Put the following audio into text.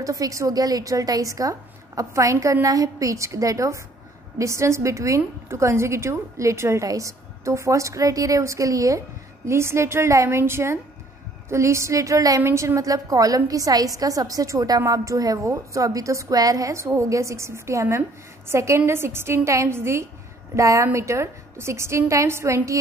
तो फिक्स हो गया लेटरल टाइज का। अब फाइंड करना है pitch, that of distance between two consecutive lateral ties. तो फर्स्ट क्राइटेरिया उसके लिए least lateral dimension. तो least lateral dimension मतलब कॉलम की साइज का सबसे छोटा माप जो है वो, सो अभी तो स्क्वायर है, सो हो गया 650 mm। सेकेंड है 16 times the diameter, तो 16 टाइम्स 20।